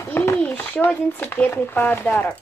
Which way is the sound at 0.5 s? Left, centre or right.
Left.